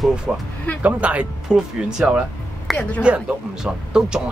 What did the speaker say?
Proof 啊。咁但係 proof 完之後咧，啲人都仲啲人都唔信，都仲。